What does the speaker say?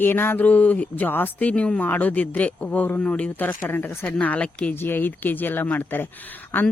ಏನಾದರೂ ಜಾಸ್ತಿ ನೀವು ಮಾಡೋದಿದ್ರೆ, ಒಬ್ಬೊಬ್ರು ನೋಡಿ ಉತ್ತರ ಕರ್ನಾಟಕ side 4 KG 5 KG ಎಲ್ಲ ಮಾಡ್ತಾರೆ.